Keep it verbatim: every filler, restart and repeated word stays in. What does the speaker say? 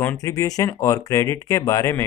Contribution और credit के बारे में।